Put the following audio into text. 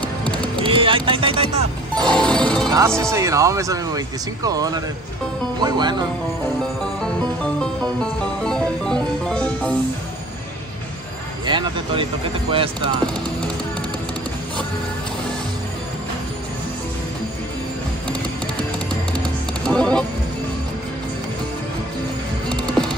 Y ahí está, ahí está, ahí está, ahí está. Casi se llenó, mis amigos, $25. Muy bueno. Llénate, torito, ¿qué te cuesta?